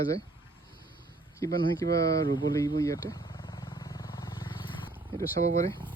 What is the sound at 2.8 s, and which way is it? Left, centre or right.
Vehicle, centre.